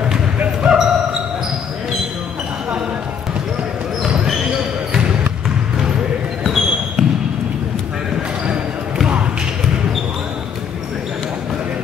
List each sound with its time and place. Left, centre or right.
0.6 s basketball bounce: centre
6.4 s basketball bounce: centre